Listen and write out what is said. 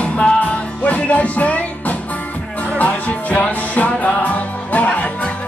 Much. What did I say? I should just shut up. Why?